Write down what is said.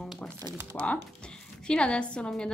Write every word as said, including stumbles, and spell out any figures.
Questa di qua. Fino adesso non mi ha